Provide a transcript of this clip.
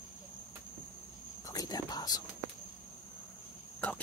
Go get that possum. Go.